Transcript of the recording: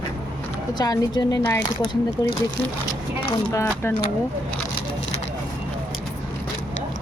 তো চাঁদনির জন্য নাইটি পছন্দ করি, দেখি কোন কালারটা নেবো।